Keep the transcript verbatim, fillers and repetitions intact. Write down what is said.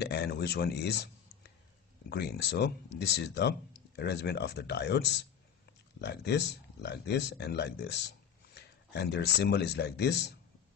And which one is green. So this is the arrangement of the diodes, like this, like this, and like this, and their symbol is like this.